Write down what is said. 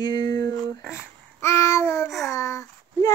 You.